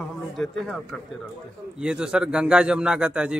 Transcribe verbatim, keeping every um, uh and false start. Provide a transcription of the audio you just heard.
हम लोग देते हैं और करते रहते हैं। ये तो सर गंगा जमुना का तहजीब।